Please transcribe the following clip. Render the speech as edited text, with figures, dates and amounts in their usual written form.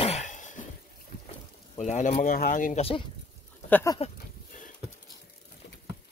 Wala na mga hangin kasi.